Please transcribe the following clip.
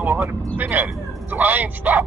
100% at it. So I ain't stopped.